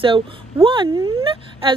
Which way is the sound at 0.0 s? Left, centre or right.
Centre.